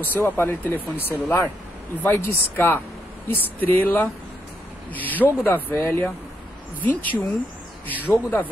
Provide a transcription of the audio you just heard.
O seu aparelho de telefone celular e vai discar estrela, jogo da velha, 21, jogo da